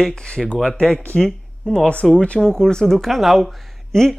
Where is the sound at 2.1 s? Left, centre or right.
Left.